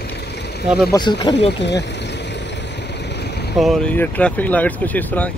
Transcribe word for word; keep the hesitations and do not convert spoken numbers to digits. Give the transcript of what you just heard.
यहाँ पे बसेस खड़ी होती हैं और ये ट्रैफिक लाइट्स कुछ इस तरह।